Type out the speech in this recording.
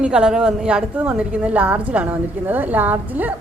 ഈ കളർ വന്ന് ഈ അടുത്തത് വന്നിരിക്കുന്നത് ലാർജിലാണ് വന്നിരിക്കുന്നത്. ലാർജിൽ.